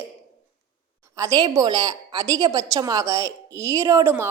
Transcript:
அதேபோல அதிகபட்சமாக ஈரோடு.